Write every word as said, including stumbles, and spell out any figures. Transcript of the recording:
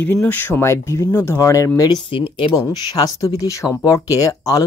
বিভিন্ন সময় বিভিন্ন ধরনের মেডিসিন এবং স্বাস্থ্যবিধি সম্পর্কে আলোচনা।